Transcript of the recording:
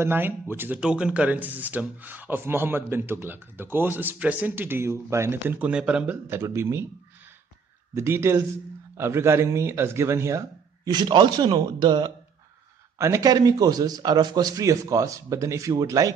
9, which is the token currency system of Muhammad bin Tughlaq. The course is presented to you by Nithin Kunneparambil, that would be me. The details regarding me as given here. You should also know the Unacademy courses are of course free of cost, but then if you would like